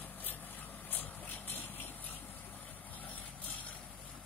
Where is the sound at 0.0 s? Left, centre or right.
Left.